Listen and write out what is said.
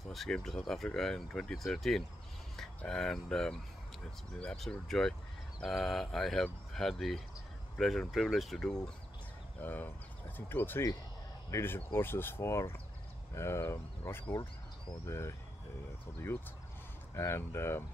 First came to South Africa in 2013, and it's been an absolute joy. I have had the pleasure and privilege to do, I think, 2 or 3 leadership courses for Roshgold for the youth, and